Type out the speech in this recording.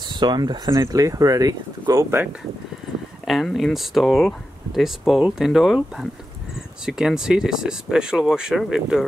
So I'm definitely ready to go back and install this bolt in the oil pan. As you can see, this is special washer with the